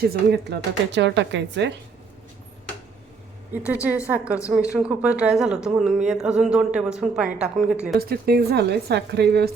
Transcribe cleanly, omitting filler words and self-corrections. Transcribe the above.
शिजवून घेतलं होतं, त्याच्यावर टाकायचं आहे. इथे जे साखरचं मिश्रण खूपच ड्राय झालं होतं, म्हणून मी यात अजून 2 टेबलस्पून पाणी टाकून घेतले. व्यवस्थित मिक्स झालं आहे, साखरही व्यवस्थित.